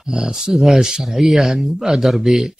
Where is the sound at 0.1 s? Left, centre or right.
Centre.